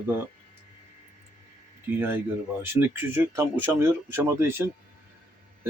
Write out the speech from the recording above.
Da dünyayı görür bari. Şimdi küçücük tam uçamıyor. Uçamadığı için.